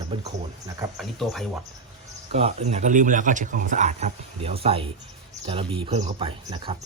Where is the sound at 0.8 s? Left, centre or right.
Centre.